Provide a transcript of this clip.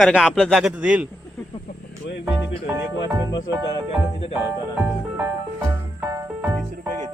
कारण का आपल्या जागेत येईल. तो एक बेनिफिट होईल. एक वॉचमॅन बसवायचा, त्याला तिथे ठेवायचा. 20 रुपये घेते.